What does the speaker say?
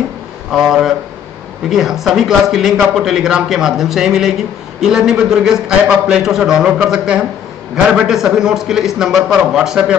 और क्योंकि सभी क्लास की लिंक आपको टेलीग्राम के माध्यम से ही मिलेगी। E learning with Durgesh app आप प्ले स्टोर से डाउनलोड कर सकते हैं। घर बैठे सभी नोट्स के लिए इस नंबर पर व्हाट्सएप या